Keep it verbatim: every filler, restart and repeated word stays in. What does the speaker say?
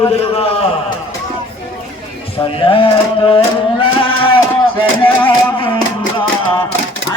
Salatullah, salamullah.